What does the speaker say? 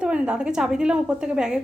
পারিনি, দাদাকে চাবি দিলাম, উপর থেকে ব্যাগে।